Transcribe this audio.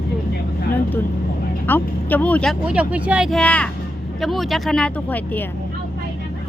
นนตุน เอ้าเจะมูจักอุ้ยเจ้าคือเชยแท้เจะมูจักคณะตุข่อยเตีย